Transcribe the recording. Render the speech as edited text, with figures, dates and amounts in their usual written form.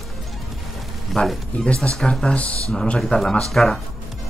Vale, y de estas cartas nos vamos a quitar la más cara.